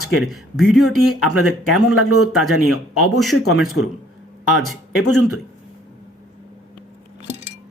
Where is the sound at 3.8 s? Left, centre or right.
Left.